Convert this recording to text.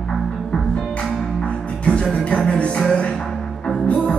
네 표정은 가면을 써.